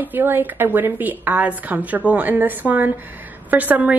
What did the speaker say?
I feel like I wouldn't be as comfortable in this one for some reason.